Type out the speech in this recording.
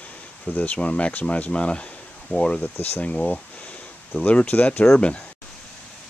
For this, we want to maximize the amount of water that this thing will deliver to that turbine.